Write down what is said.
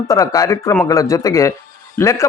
ಕಾರ್ಯಕ್ರಮಗಳ ಜೊತೆಗೆ ಲೆಕ್ಕ.